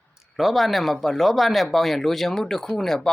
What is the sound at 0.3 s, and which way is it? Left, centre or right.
Speech, centre.